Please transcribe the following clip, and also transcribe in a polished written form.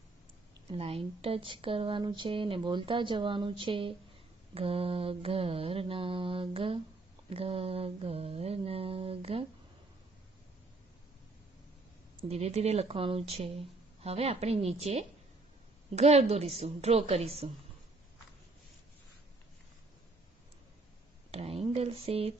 Line touch કરવાનું છે ને બોલતા જવાનું છે. ગ ઘ ન ગ, ગ ઘ ન ગ. ધીરે ધીરે લખવાનું છે. હવે આપણે નીચે ઘર દોરીશું, ડ્રો કરીશું. Triangle shape.